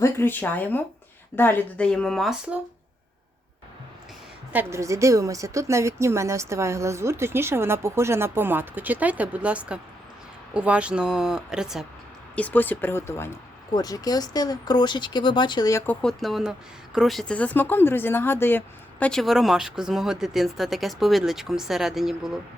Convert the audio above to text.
Виключаємо. Далі додаємо масло. Так, друзі, дивимося. Тут на вікні в мене остиває глазур, точніше, вона похожа на помадку. Читайте, будь ласка, уважно рецепт і спосіб приготування. Коржики остили, крошечки, ви бачили, як охотно воно крошиться. За смаком, друзі, нагадує печиво ромашку з мого дитинства, таке з повидличком всередині було.